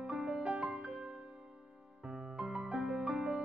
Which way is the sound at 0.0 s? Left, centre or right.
Centre.